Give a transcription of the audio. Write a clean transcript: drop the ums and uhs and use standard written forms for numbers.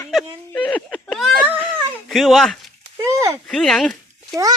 คือวะ คือหยัง เสือ